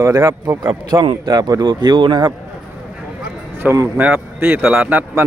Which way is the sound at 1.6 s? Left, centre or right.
Right.